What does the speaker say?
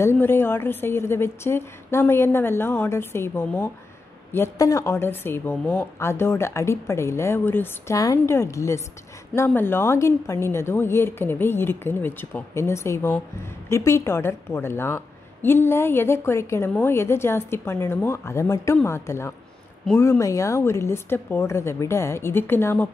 முதல் முறை ஆர்டர் செய்கிறத வச்சு நாம் என்னவெல்லாம் ஆர்டர் செய்வோமோ, எத்தனை ஆர்டர் செய்வோமோ அதோட அடிப்படையில் ஒரு ஸ்டாண்டர்ட் லிஸ்ட் நாம் லாகின் பண்ணினதும் ஏற்கனவே இருக்குன்னு வச்சுப்போம். என்ன செய்வோம்? ரிப்பீட் ஆர்டர் போடலாம், இல்லை எதை குறைக்கணுமோ எதை ஜாஸ்தி பண்ணணுமோ அதை மட்டும் மாற்றலாம். முழுமையாக ஒரு லிஸ்ட்டை போடுறதை விட இதுக்கு நாம்